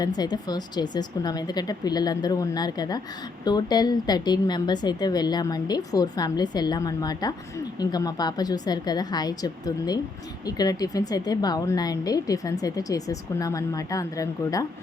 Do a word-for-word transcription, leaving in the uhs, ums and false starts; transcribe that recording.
అయితే ఫస్ట్ చేసేసుకున్నాం, ఎందుకంటే పిల్లలందరూ ఉన్నారు కదా. Total thirteen members అయితే వెళ్ళామండి, ఫోర్ ఫ్యామిలీస్ వెళ్ళామన్నమాట. ఇంకా మా పాప చూసారు కదా, హాయ్ చెప్తుంది. ఇక్కడ టిఫిన్స్ అయితే బాగున్నాయండి. టిఫిన్స్ అయితే చేసేసుకున్నాం అనమాట అందరం కూడా.